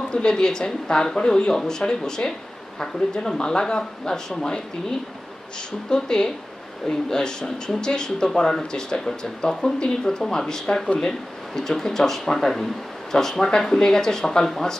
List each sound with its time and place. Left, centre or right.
0.1 s speech: left
5.9 s speech: centre